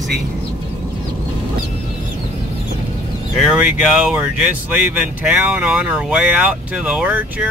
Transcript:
Here we go. We're just leaving town on our way out to the orchard.